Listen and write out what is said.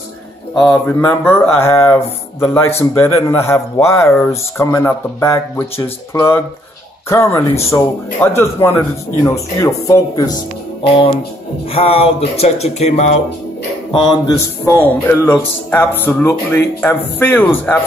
Remember, I have the lights embedded and I have wires coming out the back, which is plugged currently. So I just wanted to, you to focus on how the texture came out on this foam. It looks absolutely and feels absolutely.